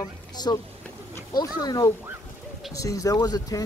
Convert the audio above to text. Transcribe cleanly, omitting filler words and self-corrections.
So also, you know, since there was a tension.